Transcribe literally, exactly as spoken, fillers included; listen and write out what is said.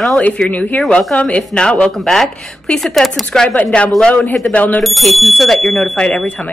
If you're new here, welcome. If not, welcome back. Please hit that subscribe button down below and hit the bell notification so that you're notified every time I